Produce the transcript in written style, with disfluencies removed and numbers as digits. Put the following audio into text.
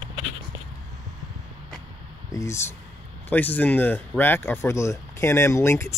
These places in the rack are for the Can-Am Link